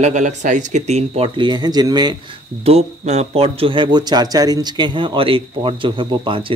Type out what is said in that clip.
अलग अलग साइज के 3 पॉट लिए हैं, जिनमें 2 पॉट जो है वो 4-4 इंच के हैं और एक पॉट जो है वो 5